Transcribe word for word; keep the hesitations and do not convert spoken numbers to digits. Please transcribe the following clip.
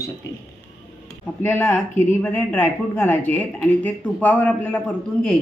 शकेल. आपल्याला खिरीमध्ये ड्रायफ्रूट घालायचे आहेत आणि ते तुपावर आपल्याला परतून घ्यायचे.